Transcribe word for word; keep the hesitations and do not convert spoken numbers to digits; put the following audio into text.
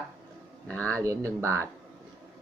นะเหรียญหนึ่งบาท